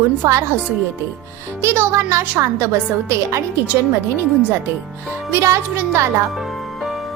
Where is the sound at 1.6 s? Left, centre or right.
Right.